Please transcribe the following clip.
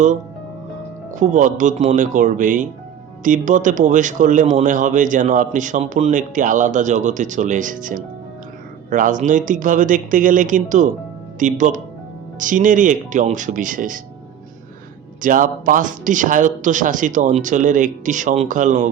খুব অদ্ভুত মনে করবেই। তিব্বতে প্রবেশ করলে মনে হবে যেন আপনি সম্পূর্ণ একটি আলাদা জগতে চলে এসেছেন। রাজনৈতিকভাবে দেখতে গেলে কিন্তু তিব্বত চীনেরই একটি অংশ বিশেষ, যা 5টি স্বায়ত্তশাসিত অঞ্চলের একটি সংখ্যালঘু।